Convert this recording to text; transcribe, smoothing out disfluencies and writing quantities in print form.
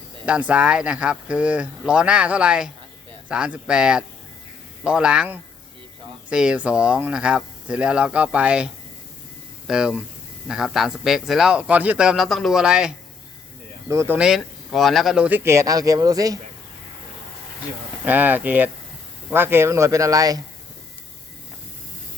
ด้านซ้ายนะครับ คือล้อหน้าเท่าไหร่ 38 ล้อหลัง 42 นะครับ เสร็จแล้วเราก็ไปเติมนะครับตามสเปค เสร็จแล้วก่อนที่จะเติมเราต้องดูอะไร ดูตรงนี้ก่อนแล้วก็ดูที่เกจเอาเกจมาดูสิเกจว่าเกจมันหน่วยเป็นอะไร